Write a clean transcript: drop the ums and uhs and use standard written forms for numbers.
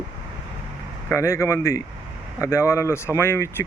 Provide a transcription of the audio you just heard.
అనేక మంది ఆ దేవాలయంలో సమయం ఇచ్చి.